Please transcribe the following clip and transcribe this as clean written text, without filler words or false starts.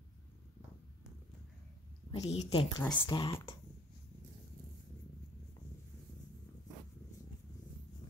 What do you think, Lestat?